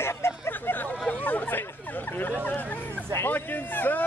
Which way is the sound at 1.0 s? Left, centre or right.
Left.